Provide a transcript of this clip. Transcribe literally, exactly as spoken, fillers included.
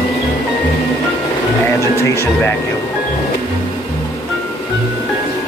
Agitation vacuum.